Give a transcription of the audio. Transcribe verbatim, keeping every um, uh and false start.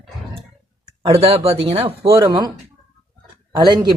அடுத்ததாக பார்த்தீங்கன்னா four MM அலன்கி.